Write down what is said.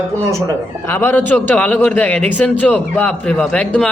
1500 টাকা। আবারও চোখটা ভালো করে দেখায়, দেখছেন চোখ, বাপ রে বাপ, একদম।